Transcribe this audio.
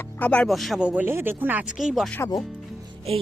আবার বসাবো বলে। দেখুন আজকেই বসাবো। এই।